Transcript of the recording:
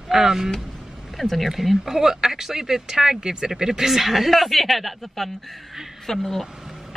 Depends on your opinion. Oh, well, actually the tag gives it a bit of pizzazz. Oh yeah, that's a fun little